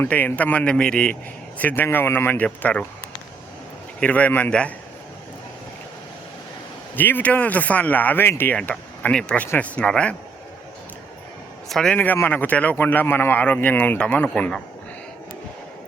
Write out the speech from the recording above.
ఉంటే ఎంతమంది మీరు సిద్ధంగా ఉన్నామని చెప్తారు? 20 మందా? జీవితంలో తుఫాన్లా అవేంటి అంట అని ప్రశ్నిస్తున్నారా? సడన్గా మనకు తెలియకుండా మనం ఆరోగ్యంగా ఉంటాం అనుకుందాం.